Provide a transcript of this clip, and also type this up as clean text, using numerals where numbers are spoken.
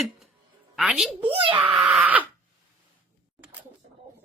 아니 뭐야!